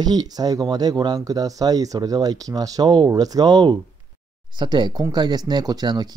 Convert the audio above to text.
ぜひ最後までご覧ください。それでは行きましょう。Let's go! さて、今回ですね、こちらの黄